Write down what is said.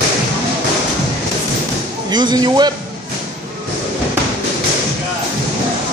Using your whip.